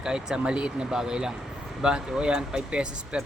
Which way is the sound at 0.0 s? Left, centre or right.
Centre.